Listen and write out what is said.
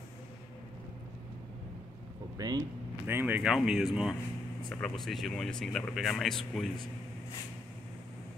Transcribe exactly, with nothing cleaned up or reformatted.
Ficou bem, bem legal mesmo, ó. Vou mostrar pra vocês de longe assim que dá pra pegar mais coisas.